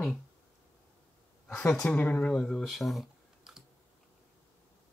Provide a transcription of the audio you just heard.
I didn't even realize it was shiny.